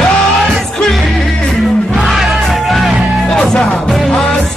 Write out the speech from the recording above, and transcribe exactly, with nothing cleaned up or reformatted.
Ice cream. One more time. Ice.